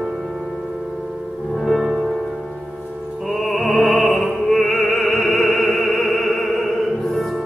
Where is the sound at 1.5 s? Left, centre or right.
Centre.